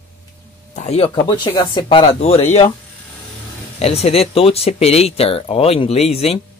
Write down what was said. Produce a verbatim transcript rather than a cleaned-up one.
Tá aí, ó, acabou de chegar a separadora aí, ó. L C D Touch Separator, ó, em inglês, hein?